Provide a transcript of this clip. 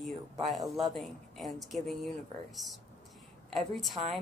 You by a loving and giving universe. Every time.